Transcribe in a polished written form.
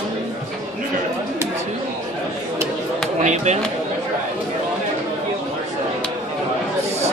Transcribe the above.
2, 20 of them.